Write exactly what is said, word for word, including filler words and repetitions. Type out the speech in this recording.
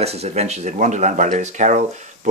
Alice's Adventures in Wonderland by Lewis Carroll.